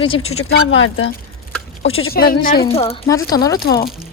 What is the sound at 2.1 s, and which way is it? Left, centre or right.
Speech, left.